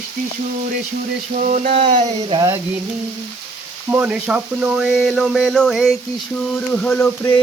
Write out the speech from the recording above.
সুরে সুরে শোনায় রাগিনী, মনে স্বপ্ন এলো মেলো, এ কি সুর হলো প্রেম।